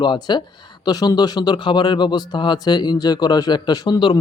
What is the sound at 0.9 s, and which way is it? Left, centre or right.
Speech, left.